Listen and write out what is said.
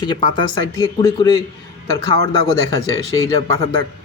যে পাতার সাইড থেকে কুড়ে কুড়ে তার খাওয়ার দাগও দেখা যায়, সেই যে পাতার দাগ।